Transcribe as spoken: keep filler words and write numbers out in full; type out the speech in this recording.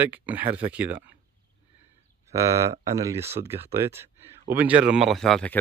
منحرفة كذا، فأنا اللي الصدق خطيت، وبنجرب مرة ثالثة.